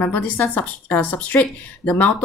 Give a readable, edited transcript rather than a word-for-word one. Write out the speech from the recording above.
Remember this one substrate, the maltose.